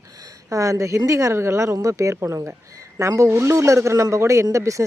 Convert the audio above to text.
அந்த ஹிந்திக்காரர்கள்லாம் ரொம்ப பேர் போனவங்க. நம்ம உள்ளூரில் இருக்கிற நம்ம கூட எந்த பிஸ்னஸ்.